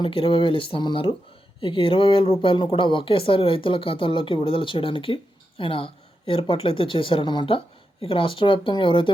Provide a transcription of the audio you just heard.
మనకి 20,000 ఇస్తామన్నారు. ఇక 20,000 రూపాయలను కూడా ఒకేసారి రైతుల ఖాతాల్లోకి విడుదల చేయడానికి ఆయన ఏర్పాట్లు అయితే చేశారనమాట. ఇక రాష్ట్ర వ్యాప్తంగా ఎవరైతే